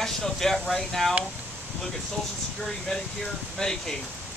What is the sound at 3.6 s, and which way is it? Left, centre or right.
Speech, centre.